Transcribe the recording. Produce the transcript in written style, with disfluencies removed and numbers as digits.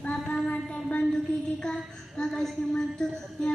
बापा म्हणतात बंदुकीची का? भगतसिंग म्हणतो.